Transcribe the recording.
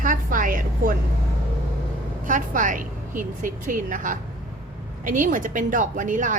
ธาตุไฟอ่ะทุกคน ธาตุไฟหินซิทรินนะคะ อันนี้เหมือนจะเป็นดอกวานิลา